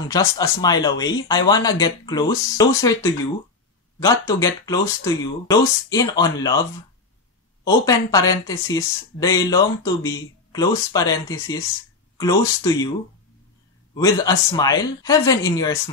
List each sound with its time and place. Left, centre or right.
0.1 s speech: centre
7.6 s speech: centre
13.9 s speech: centre